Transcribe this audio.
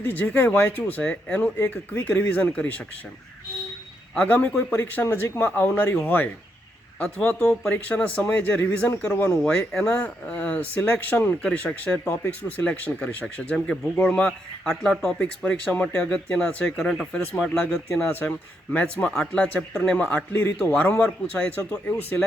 જે કંઈ વાંચ્યું છે એનું એક ક્વિક રિવિઝન કરી શકશે. આગામી કોઈ પરીક્ષા નજીકમાં આવનારી હોય અથવા તો પરીક્ષાના સમયે જે રિવિઝન કરવાનું હોય એના સિલેક્શન કરી શકશે, ટોપિક્સનું સિલેક્શન કરી શકશે. જેમ કે ભૂગોળમાં આટલા ટોપિક્સ પરીક્ષા માટે અગત્યના છે, કરંટ અફેર્સમાં આટલા અગત્યના છે, મેથ્સમાં આટલા ચેપ્ટરને એમાં આટલી રીતો વારંવાર પૂછાય છે, તો એવું સિલેક્ટ.